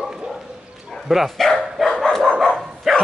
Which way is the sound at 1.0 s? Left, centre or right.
Centre.